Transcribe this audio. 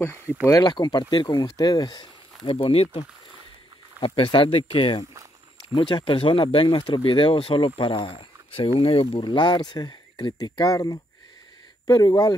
Y poderlas compartir con ustedes es bonito. A pesar de que muchas personas ven nuestros videos solo para, según ellos, burlarse, criticarnos. Pero igual.